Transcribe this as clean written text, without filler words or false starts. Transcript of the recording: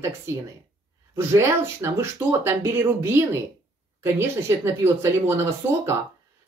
Токсины. В желчном, вы что, там билирубины. Конечно, человек напьется лимонного сока.